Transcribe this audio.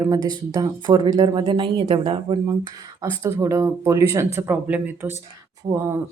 मध्ये सुद्धा, फोर व्हीलरमध्ये नाही आहे तेवढा, पण मग असतं थोडं पोल्युशनचा प्रॉब्लेम येतोच.